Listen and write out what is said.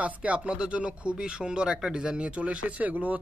আজকে আপনাদের জন্য খুবই সুন্দর একটা ডিজাইন নিয়ে চলে এসেছে। এগুলো।